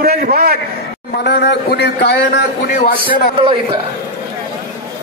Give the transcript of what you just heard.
सुरेश भट मनानं कुणी कायनं कुणी वाचन इथं.